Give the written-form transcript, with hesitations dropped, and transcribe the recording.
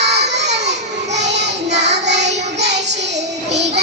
നവയുഗ ശില്പികൾ.